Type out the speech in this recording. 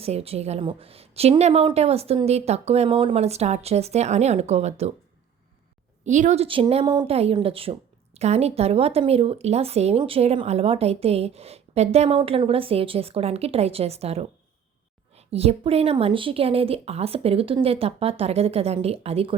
Save చేయగలము. చిన్న అమౌంటే వస్తుంది, తక్కువ అమౌంట్ మనం స్టార్ట్ చేస్తే అని అనుకోవద్దు. ఈరోజు చిన్న అమౌంటే అయి ఉండొచ్చు, కానీ తరువాత మీరు ఇలా సేవింగ్ చేయడం అలవాటైతే పెద్ద అమౌంట్లను కూడా సేవ్ చేసుకోవడానికి ట్రై చేస్తారు. ఎప్పుడైనా మనిషికి అనేది ఆశ పెరుగుతుందే తప్ప తరగదు కదండి. అది కూడా.